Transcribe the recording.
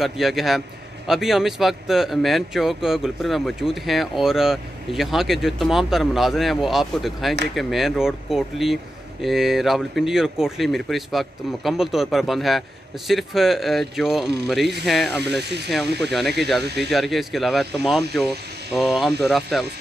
कर दिया गया है। अभी हम इस वक्त मेन चौक गुलपुर में मौजूद हैं और यहाँ के जो तमाम तर मनाज़िर हैं वो आपको दिखाएंगे कि मेन रोड कोटली रावलपिंडी और कोटली मीरपुर इस वक्त मुकम्मल तौर पर बंद है। सिर्फ जो मरीज़ हैं, एम्बुलेंसेज हैं, उनको जाने की इजाज़त दी जा रही है। इसके अलावा तमाम जो आमद रफ्त है।